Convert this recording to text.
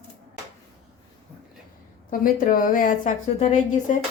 તો મિત્રો, હવે આ શાક સુધારાઈ ગયું છે.